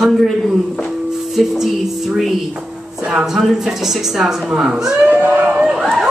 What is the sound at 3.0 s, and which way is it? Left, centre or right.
A woman's voice, centre.